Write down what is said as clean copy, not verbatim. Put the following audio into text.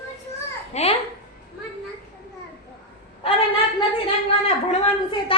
હે? અરે નાક નથી રંગવાના, ભણવાનું છે.